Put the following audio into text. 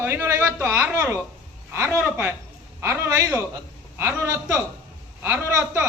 550, 600, 600 ರೂಪಾಯಿ, 605, 610, 610.